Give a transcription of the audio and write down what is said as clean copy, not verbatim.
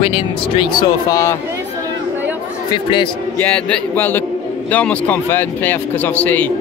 Winning streak so far. Fifth place. Yeah, well, they're almost confirmed playoff because obviously.